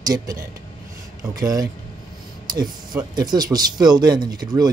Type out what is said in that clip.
dip in it. Okay? If this was filled in, then you could really